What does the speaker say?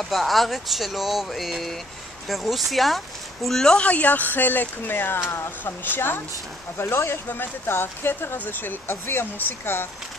בארץ שלו ברוסיה. הוא לא היה חלק מהחמישה, אבל לו יש באמת את הכתר הזה של אבי המוסיקה.